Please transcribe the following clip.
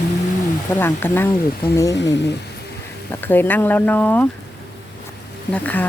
ฝรั่งก็นั่งอยู่ตรงนี้นี่นี่ เราเคยนั่งแล้วเนาะ นะคะ